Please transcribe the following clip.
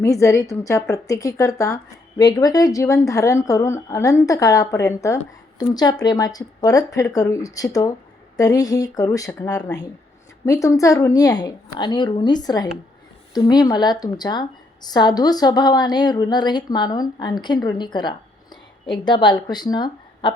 मी जरी तुमच्या प्रत्येकीकरता वेगवेगळे जीवन धारण करून अनंत काळापर्यंत तुमच्या प्रेमाची परतफेड करू इच्छितो, तरीही करू शकणार नाही. मी तुमचा ऋणी आहे आणि ऋणीच राहील. तुम्ही मला तुमच्या साधू स्वभावाने ऋणरहित मानून आणखीन ऋणी करा. एकदा बालकृष्ण.